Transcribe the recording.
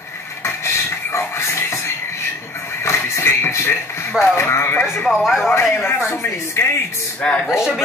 Shit, all my skates in here. Shit, you know, be skating and shit. Bro, first of all, why are they in the front so many seat? Skates? Exactly. It should be.